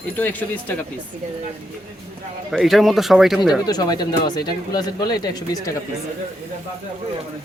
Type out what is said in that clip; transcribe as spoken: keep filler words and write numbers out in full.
এটাও একশো বিশ টাকা পিস। এটার মধ্যে সব আইটেম দেওয়া? এটা তো সব আইটেম দেওয়া আছে। এটাকে কুলা সেট বলে, এটা একশো বিশ টাকা পিস।